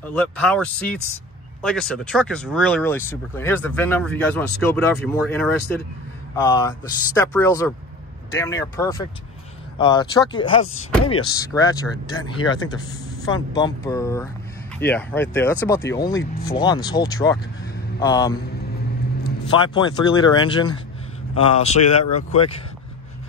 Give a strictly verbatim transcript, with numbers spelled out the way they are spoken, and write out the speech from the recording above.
Power seats. Like I said, the truck is really, really super clean. Here's the V I N number if you guys wanna scope it out if you're more interested. Uh, the step rails are damn near perfect. Uh, truck has maybe a scratch or a dent here. I think the front bumper, yeah, right there. That's about the only flaw in this whole truck. Um, five point three liter engine. Uh, I'll show you that real quick.